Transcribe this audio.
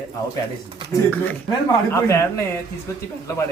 ఆవు పేడేసింది. ఆ పేడని తీసుకొచ్చి పెంటలో పడే.